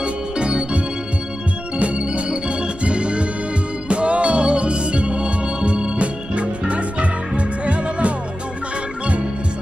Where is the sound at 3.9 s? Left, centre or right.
Right.